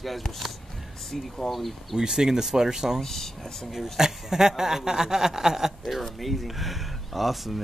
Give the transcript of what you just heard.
Guys were CD quality. Were you singing the sweater song? I sing every song. I love Weezer. They were amazing. Awesome.